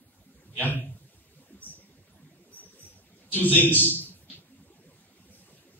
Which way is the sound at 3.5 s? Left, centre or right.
Left.